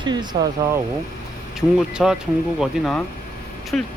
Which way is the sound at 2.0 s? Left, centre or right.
Centre.